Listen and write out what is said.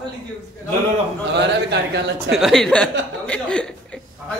लो लो लो। हमारा भी कार्यकाल अच्छा है।